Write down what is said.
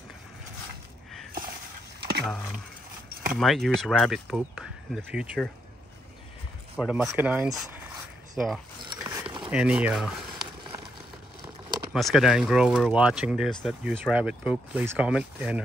I might use rabbit poop in the future for the muscadines. So any muscadine grower watching this that use rabbit poop, please comment and